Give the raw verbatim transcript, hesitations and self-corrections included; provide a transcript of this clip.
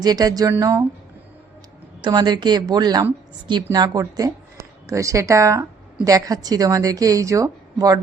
যেটার জন্য তোমাদেরকে বললাম স্কিপ না করতে, তো সেটা দেখাচ্ছি তোমাদেরকে। এই যে বট।